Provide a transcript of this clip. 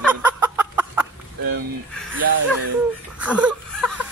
Jeg.